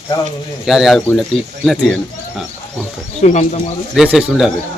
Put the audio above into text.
ક્યારે આવે કોઈ નક્કી નથી એનું. હા. ઓકે, શું નામ તમારું? દેસાઈ સુંડાભાઈ.